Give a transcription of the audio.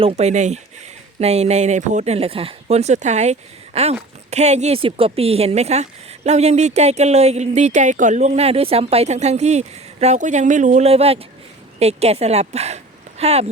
ลงไปในโพสต์นั่นแหละค่ะผลสุดท้ายอ้าวแค่20กว่าปีเห็นไหมคะ เรายังดีใจกันเลยดีใจก่อนล่วงหน้าด้วยซ้ำไปทั้งที่เราก็ยังไม่รู้เลยว่า เอกแกะสลัก ภาพ